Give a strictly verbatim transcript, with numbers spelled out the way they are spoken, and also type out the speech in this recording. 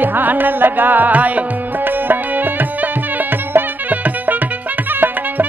ध्यान लगाए।